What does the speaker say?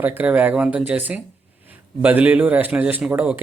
ప్రక్రియ వేగవంతం చేసి బదిలీలు, రేషనలైజేషన్ కూడా ఒకే.